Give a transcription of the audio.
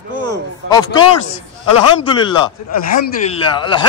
Of course. Alhamdulillah. Alhamdulillah.